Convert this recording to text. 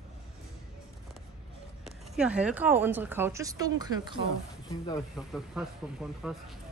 Ja, hellgrau. Unsere Couch ist dunkelgrau. Ja, deswegen sage ich, ich glaube, das passt vom Kontrast.